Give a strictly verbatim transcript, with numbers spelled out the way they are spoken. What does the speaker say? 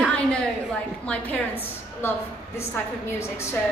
I know, like, my parents love this type of music, so.